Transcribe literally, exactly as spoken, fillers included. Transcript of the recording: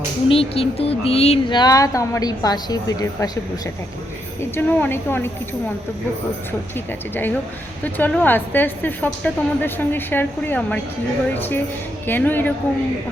উনি কিন্তু দিন রাত আমার এই পাশে বেডের পাশে বসে থাকে। এর জন্য অনেকে অনেক কিছু মন্তব্য করছো, ঠিক আছে, যাই হোক। তো চলো আস্তে আস্তে সবটা তোমাদের সঙ্গে শেয়ার করি, আমার কী হয়েছে, কেন এরকম।